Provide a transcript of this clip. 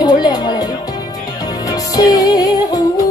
好靚喎你。